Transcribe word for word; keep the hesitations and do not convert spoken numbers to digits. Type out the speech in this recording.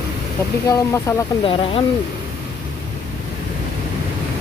Tapi kalau masalah kendaraan.